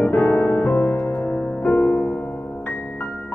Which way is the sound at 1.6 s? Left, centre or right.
Left.